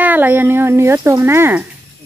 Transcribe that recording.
Là giờ nửa tuần nè.